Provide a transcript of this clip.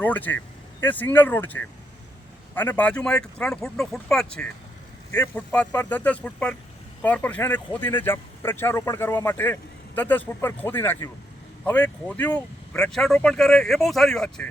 Road છે એ single road છે અને બાજુમાં એક 3 ફૂટનો ફૂટપાથ છે. એ ફૂટપાથ પર 10-10 ફૂટ પર કોર્પોરેશને ખોદીને વૃક્ષારોપણ કરવા માટે 10-10 ફૂટ પર ખોદી નાખ્યું. હવે ખોદ્યું, વૃક્ષારોપણ કરે એ બહુ સારી વાત છે.